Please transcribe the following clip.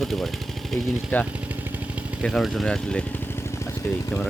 হতে পারে। এই জিনিসটা দেখানোর জন্য আসলে আজকের এই ক্যামেরা।